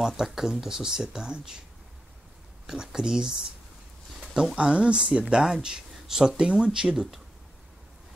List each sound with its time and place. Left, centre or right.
0.0 s speech: centre
2.6 s speech: centre
4.2 s a sound: centre
4.6 s speech: right